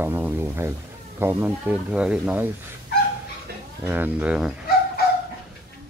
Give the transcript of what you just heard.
Some of you have commented very nice, and.